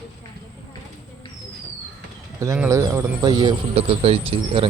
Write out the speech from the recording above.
അപ്പോൾ ഞങ്ങൾ അവിടെ നിന്ന് പയ്യെ ഫുഡൊക്കെ കഴിച്ച് ഇറങ്ങി.